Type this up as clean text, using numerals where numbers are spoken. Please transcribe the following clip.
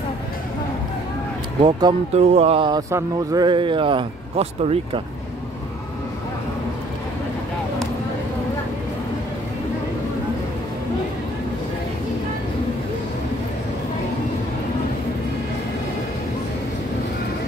Welcome to San Jose, Costa Rica.